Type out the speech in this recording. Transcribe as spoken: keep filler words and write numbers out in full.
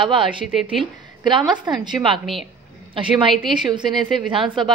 अशी तेथील ग्रामस्थांची मागणी आहे. अशी माहिती शिवसेनेचे विधानसभा.